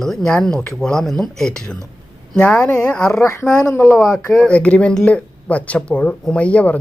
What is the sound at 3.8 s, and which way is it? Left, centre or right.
Speech, centre.